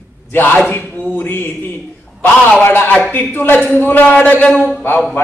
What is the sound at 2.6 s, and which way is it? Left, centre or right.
A man's voice, left.